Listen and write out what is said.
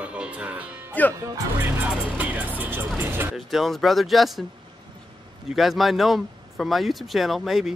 Yeah. There's Dylan's brother, Justin. You guys might know him from my YouTube channel, maybe.